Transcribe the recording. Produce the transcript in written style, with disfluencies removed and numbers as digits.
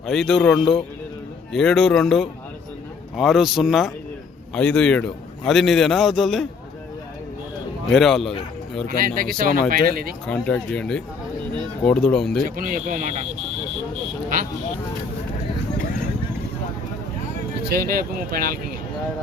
52726057. అది నీదేనా అవుతుంది? వేరే వాళ్ళది. ఎవరికన్నా అవసరం అయితే కాంటాక్ట్ చేయండి. కోడిదూడ ఉంది. చెప్పు, నువ్వు చెప్పు మాట. ఇచ్చేదంటే చెప్పు, 34కి.